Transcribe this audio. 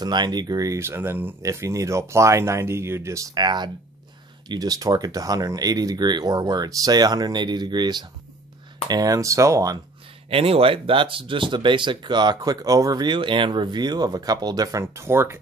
To 90 degrees, and then if you need to apply 90, you just torque it to 180 degree, or where it say 180 degrees, and so on. Anyway, that's just a basic quick overview and review of a couple different torque